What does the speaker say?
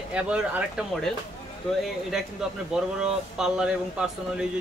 এবার আরেকটা মডেল, তো এটা কিন্তু আপনার বড় বড় পার্লার এবং পার্সোনাল।